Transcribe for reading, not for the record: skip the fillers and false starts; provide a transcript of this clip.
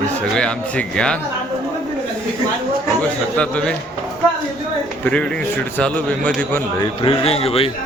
हे सगळे आमची गँग बघू शकता तुम्ही. Pre wedding shoot चालू आहे मध्ये पण लई प्री वेडिंग आहे बाई.